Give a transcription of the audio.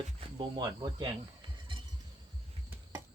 บ่มอดบ่แจ้ง